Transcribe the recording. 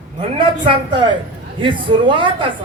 म्हणूनच सांगताय, ही सुरुवात असा.